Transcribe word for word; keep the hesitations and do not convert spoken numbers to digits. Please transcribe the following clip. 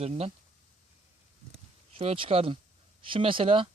Üzerinden. Şöyle çıkardım. Şu mesela.